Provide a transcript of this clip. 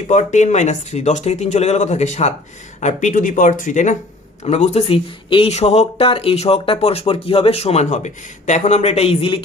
Power 10 minus 3, 10 থেকে 3 চলে গেলে কত থাকে? 7, আর P to the power 3, তাই না? আমরা বুঝতেছি এই সহগটা আর এই সহগটা পরস্পর কি হবে? সমান হবে। তো এখন আমরা এটা ইজিলি।